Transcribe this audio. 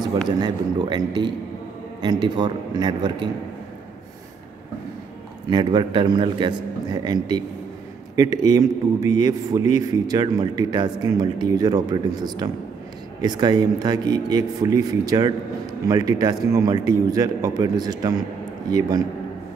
Version है window NT, NT for networking, network terminal कैसे है NT। It aim to be a fully featured multitasking multi user operating system. इसका M था कि एक fully featured multitasking और multi user operating system ये बन।